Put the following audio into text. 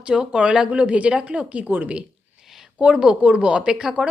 করলাগুলো ভেজে রাখলো, কি করবে? করব করব, অপেক্ষা করো।